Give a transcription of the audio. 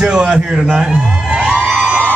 Show out here tonight.